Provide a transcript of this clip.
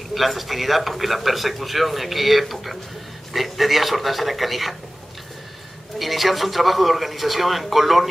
Clandestinidad, porque la persecución en aquella época de Díaz Ordaz era canija. Iniciamos un trabajo de organización en Colonia.